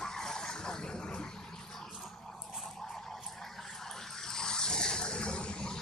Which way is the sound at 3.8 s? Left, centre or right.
Centre.